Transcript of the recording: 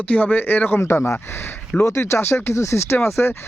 লতি হবে এরকমটা না। লতি চাষের কিছু সিস্টেম আছে।